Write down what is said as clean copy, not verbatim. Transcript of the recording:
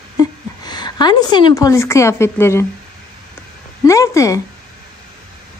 Hani senin polis kıyafetlerin? Nerede?